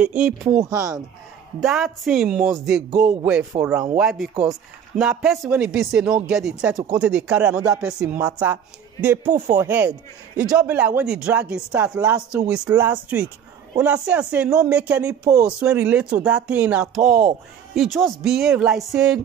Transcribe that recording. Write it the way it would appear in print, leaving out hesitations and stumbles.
E put hand, that thing must dey go well for am. Why? Because na person when e be say no get the time to come take dey carry another person matter dey put for head. E just be like when the dragging start last 2 weeks, last week. Una see am say no make any post wey relate to that thing at all. E just behave like say.